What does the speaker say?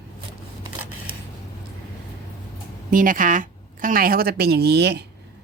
นี่นะคะ ข้างในเขาก็จะเป็นอย่างนี้